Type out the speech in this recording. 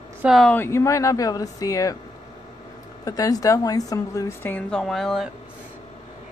So you might not be able to see it, but there's definitely some blue stains on my lips.